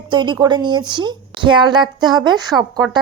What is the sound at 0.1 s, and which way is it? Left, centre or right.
A woman's voice, centre.